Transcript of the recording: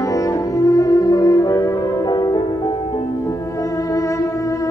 (no speech)